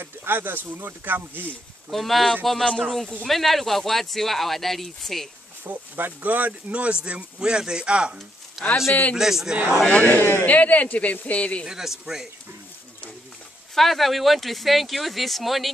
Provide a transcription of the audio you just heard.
Others will not come here to represent Koma the staff. Mulungu kumene ali kwakuwadziwa awadalitse. But God knows them where they are and should Amen. bless them. Ndete tipemphere. Let us pray. Father, we want to thank you this morning.